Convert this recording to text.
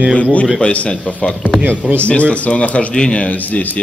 Вы будете пояснять по факту? Нет, просто место своего нахождения здесь.